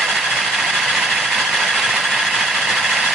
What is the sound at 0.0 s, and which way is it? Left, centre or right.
Vehicle, centre.